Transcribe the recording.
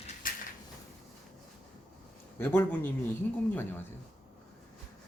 매벌부님이 흰곰님 안녕하세요.